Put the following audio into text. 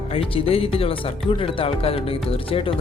അഴിച്ച് ഇതേ രീതിയിലുള്ള സർക്യൂട്ട് എടുത്ത ആൾക്കാരുണ്ടെങ്കിൽ തീർച്ചയായിട്ടും ഒന്ന്.